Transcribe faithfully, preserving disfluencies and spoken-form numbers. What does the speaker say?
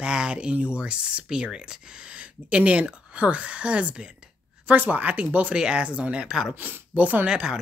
bad in your spirit. And then her husband. First of all, I think both of their asses on that powder. Both on that powder.